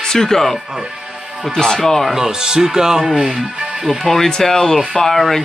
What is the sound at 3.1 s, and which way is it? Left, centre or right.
Speech, centre.